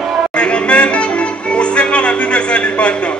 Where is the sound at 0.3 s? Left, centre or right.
Left.